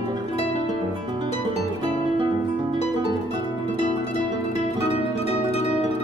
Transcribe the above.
(no speech)